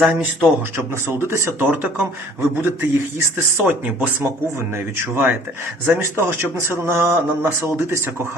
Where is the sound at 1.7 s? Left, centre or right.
Right.